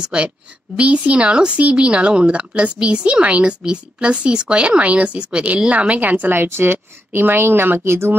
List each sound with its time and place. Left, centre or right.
0.1 s a woman's voice: centre; by 8.2 s right